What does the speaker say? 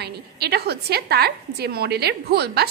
এটা হচ্ছে তার যে মডেলের ভুল বা।